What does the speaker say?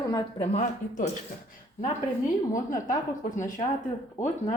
У нас пряма і точка. На прямій можна також позначати ось.